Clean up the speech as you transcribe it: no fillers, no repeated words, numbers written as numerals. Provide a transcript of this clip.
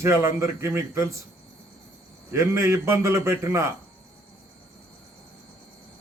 విషయాలందరికీ మీకు తెలుసు. ఎన్ని ఇబ్బందులు పెట్టినా.